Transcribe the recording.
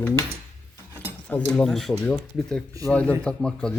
Hazırlanmış oluyor. Bir tek rayları takmak kalıyor.